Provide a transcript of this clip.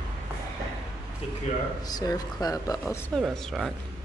Surf club, but also a restaurant.